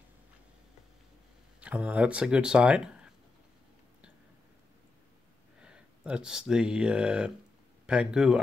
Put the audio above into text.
And that's a good sign. That's the Pangu